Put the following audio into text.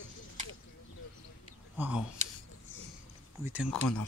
Wow! Uite încă una.